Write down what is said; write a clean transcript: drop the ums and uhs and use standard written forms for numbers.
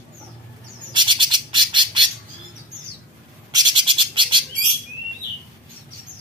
(no speech)